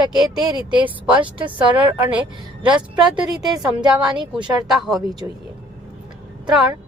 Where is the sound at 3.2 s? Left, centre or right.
Centre.